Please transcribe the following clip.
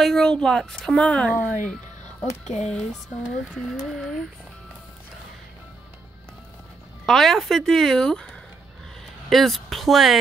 Roblox. Come on. Fine. Okay, so we'll do this. All you have to do is play.